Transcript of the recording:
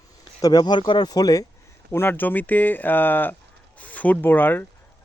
তো ব্যবহার করার ফলে ওনার জমিতে ফুট বোরার।